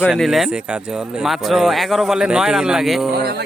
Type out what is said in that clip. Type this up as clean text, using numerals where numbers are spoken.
করে নিলেন। কাজল। মাত্র 11 বলে 9 রান লাগে।